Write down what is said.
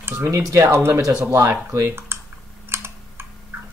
Because we need to get unlimited supply quickly.